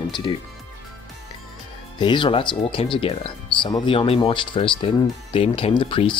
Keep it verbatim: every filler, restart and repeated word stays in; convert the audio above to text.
To do. The Israelites all came together. Some of the army marched first, then, then came the priests.